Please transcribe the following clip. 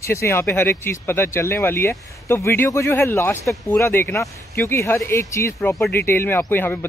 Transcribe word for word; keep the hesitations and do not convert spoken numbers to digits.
अच्छे से यहाँ पे हर एक चीज़ पता चलने वाली है। तो वीडियो को जो है लास्ट तक पूरा देखना, क्योंकि हर एक चीज़ प्रॉपर डिटेल में आपको यहाँ पे।